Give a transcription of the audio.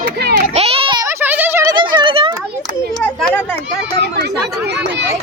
এই এই, এবার সরে যাও, সরে যাও, সরে যাও।